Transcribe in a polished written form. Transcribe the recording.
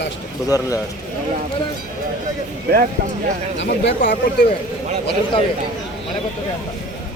ಬುಧವಾರ ಲಾಸ್ಟ್. ನಮಗ್ ಬೇಕು, ಹಾಕೊಡ್ತೀವಿ, ಒದರ್ತಾವೆ, ಮಳೆ ಬರ್ತದೆ ಅಂತ.